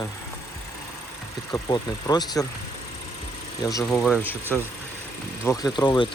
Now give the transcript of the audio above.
Підкапотний простір. Я вже говорив, що це двохлітровий.